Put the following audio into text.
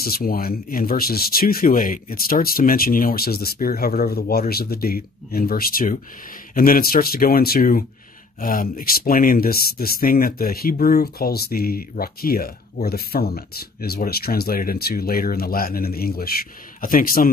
1, in verses 2 through 8, it starts to mention, you know, where it says the Spirit hovered over the waters of the deep in verse 2. And then it starts to go into explaining this thing that the Hebrew calls the Rakia, or the firmament, is what it's translated into later in the Latin and in the English. I think some